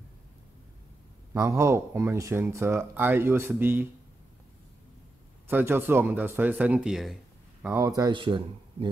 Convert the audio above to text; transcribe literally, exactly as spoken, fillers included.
然后我们选择 I U S B，这就是我们的随身碟，然后再选。